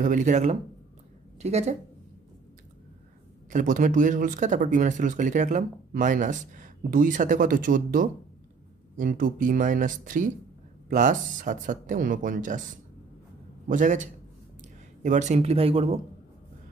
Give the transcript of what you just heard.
এভাবে লিখে রাখলাম, ঠিক আছে? তাহলে প্রথমে টু এর হোল স্কোয়ার, তারপর P minus three whole square লিখে রাখলাম, মাইনাস দুই সাথে কত? 14 into P minus three plus সাত সাতে 49। বোঝা গেছে? এবার সিম্পলিফাই করব।